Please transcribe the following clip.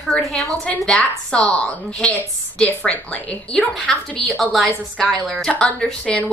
Heard Hamilton, that song hits differently. You don't have to be Eliza Schuyler to understand